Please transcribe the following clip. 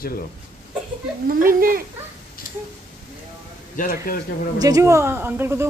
चलो। मम्मी ने जा रखे रखे फटाफट। जेजू, अंकल को दो।